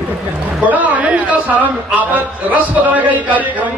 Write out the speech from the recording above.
बड़ा आनंद का सारा आप रस बदलेगा ये कार्यक्रम।